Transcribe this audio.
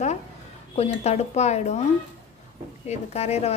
கொஞ்சம் தடுப்பாக ஆகிடும். இது கரையிற.